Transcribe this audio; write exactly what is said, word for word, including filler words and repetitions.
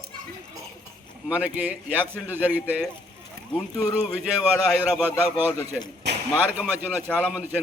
మనకి యాక్సిడెంట్ జరిగితే గుంటూరు, విజయవాడ, హైదరాబాద్ దాకా పోవాల్సి వచ్చేది. మార్గ మధ్యలో చాలామంది చని.